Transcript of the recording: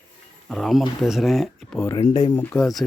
ராமன் பேசுகிறேன். இப்போது 2.75.